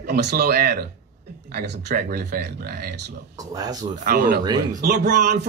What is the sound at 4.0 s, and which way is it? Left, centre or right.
A man's voice, right.